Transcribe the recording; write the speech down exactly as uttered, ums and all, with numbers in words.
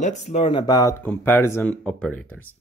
Let's learn about comparison operators.